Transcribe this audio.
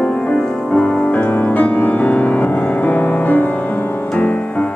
(no speech)